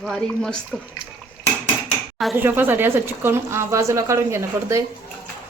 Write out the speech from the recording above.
भारी मस्त. अशा चोपासाठी असं चिकन बाजूला काढून घेणं पडतंय.